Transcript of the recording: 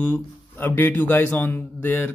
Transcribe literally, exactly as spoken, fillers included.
Update you guys on their.